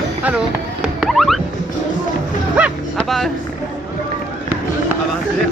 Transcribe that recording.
Hallo. Aber.